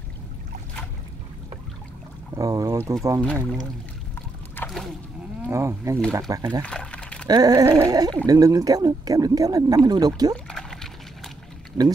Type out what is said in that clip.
Ôi ôi con nữa em ơi. Ồ, cái gì bạc bạc rồi đó. Ê, ê, ê, đừng kéo nữa, đừng kéo lên, nắm cái đuôi đục trước. Đừng.